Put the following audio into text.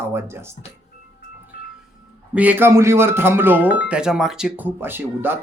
आवाज जास्त आहे. मी एका मुलीवर थांबलो, त्याच्या मागचे खूप असे उदात्त.